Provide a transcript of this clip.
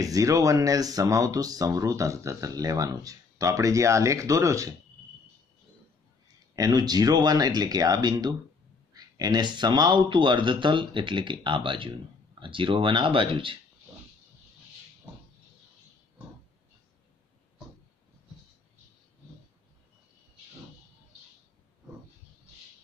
0 1ને સમાવતું સંવૃત અર્ધતલ લેવાનું છે. તો આપણે જે આલેખ દોર્યો છે એનું 0 1 એટલે કે આ બિંદુ, એને સમાવતું અર્ધતલ એટલે કે આ બાજુનું, આ 0 1 આ બાજુ છે.